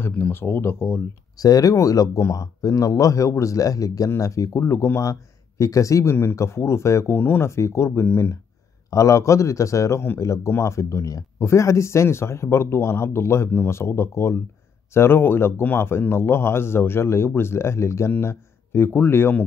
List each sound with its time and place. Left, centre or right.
0.1 s speech: left
1.3 s speech: left